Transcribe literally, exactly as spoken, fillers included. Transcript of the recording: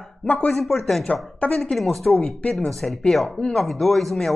Uma coisa importante, ó, tá vendo que ele mostrou o I P do meu C L P, ó, um nove dois ponto um seis